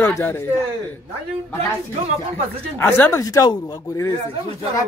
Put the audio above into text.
Kudhara. Hazvirambe zvichitaurwa gore rese.